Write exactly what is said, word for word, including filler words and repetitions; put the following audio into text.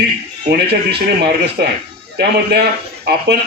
होण्याच्या दिशेने मार्गस्थ आहे. त्यामधल्या आपण.